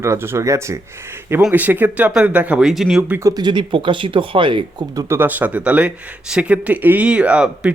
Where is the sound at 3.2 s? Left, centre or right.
Right.